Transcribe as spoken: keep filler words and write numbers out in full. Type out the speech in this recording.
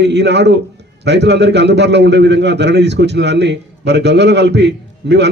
ఈనాడు రైతులందరికీ అందుబాటులో ఉండే విధంగా ధరణి తీసుకొచ్చిన దాన్ని మరి గంగలో కలిపి మేము.